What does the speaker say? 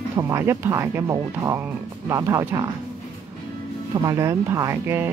同埋一排嘅無糖冷泡茶，同埋兩排嘅。